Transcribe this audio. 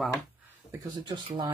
well, because I just like.